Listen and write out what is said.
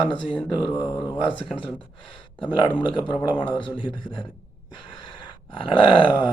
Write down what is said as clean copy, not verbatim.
செய்யுன்ட்டு ஒரு வாஸ்து கன்சல்டன்ட் தமிழ்நாடு முழுக்க பிரபலமானவர் சொல்லிக்கிட்டு இருக்கிறாரு. அதனால்.